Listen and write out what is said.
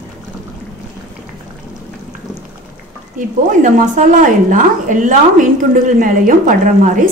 இப்போ இந்த மசாலா எல்லாம் எல்லா மீன் துண்டுகள் மேலேயும் படுற மாதிரி.